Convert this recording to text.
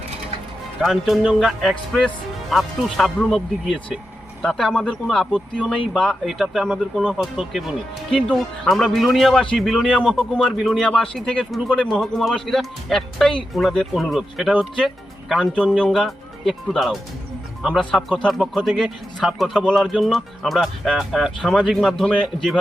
Kanchenjunga express up to Sabroom অবধি গিয়েছে, তাতে আমাদের কোনো আপত্তিও নেই বা এটাতে আমাদের কোনো হস্তক্ষেপও নেই। কিন্তু আমরা বিলোনিয়াবাসী, বিলোনিয়া মহকুমার বিলোনিয়াবাসী থেকে শুরু করে মহকুমাবাসীরা একটাই ওনাদের অনুরোধ, সেটা হচ্ছে কাঞ্চনজঙ্ঘা একটু দাঁড়াও। আমরা সাপ কথার পক্ষ থেকে সাপ কথা বলার জন্য আমরা সামাজিক মাধ্যমে যেভাবে।